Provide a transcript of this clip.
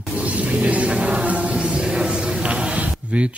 Večni.